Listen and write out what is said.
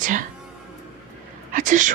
আচ্ছা।